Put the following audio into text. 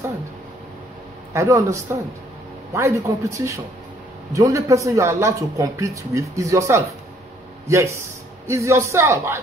I don't understand. Why the competition? The only person you are allowed to compete with is yourself. Yes, is yourself.